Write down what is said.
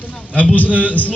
Або.